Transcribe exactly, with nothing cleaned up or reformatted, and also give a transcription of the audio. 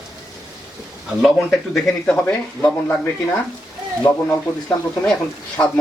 আর লবণটা একটু দেখে নিতে হবে, লবণ লাগবে কিনা। লবণ অল্প দিছিলাম প্রথমে, এখন স্বাদ।